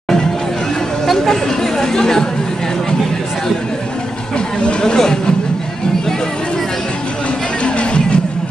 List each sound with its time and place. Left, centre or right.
1.0 s speech: centre
4.9 s speech: left
7.6 s music: left